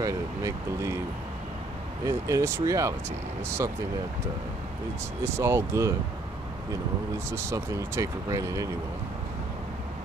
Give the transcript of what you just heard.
Try to make believe, and it's reality. It's something that it's all good. You know, it's just something you take for granted anyway.